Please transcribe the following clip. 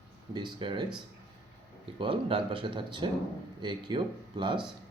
B square x equal ডান পাশে থাকছে এ cube plus.